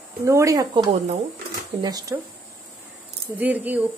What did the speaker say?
ನೋಡಿ ಹಾಕ್ಕೋಬಹುದು ನಾವು ಇನ್ನಷ್ಟು. ಜೀರಿಗೆ, ಉಪ್ಪು.